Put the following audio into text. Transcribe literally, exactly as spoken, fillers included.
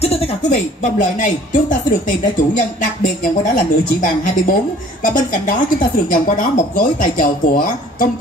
Kính thưa tất cả quý vị, vòng loại này chúng ta sẽ được tìm ra chủ nhân đặc biệt nhận qua đó là nửa chỉ vàng hai mươi bốn, và bên cạnh đó chúng ta sẽ được nhận qua đó một gói tài trợ của công ty.